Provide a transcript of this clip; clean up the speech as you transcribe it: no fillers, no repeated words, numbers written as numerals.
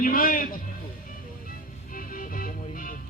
Занимает.